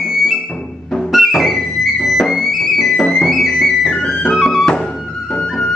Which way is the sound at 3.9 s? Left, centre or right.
Centre.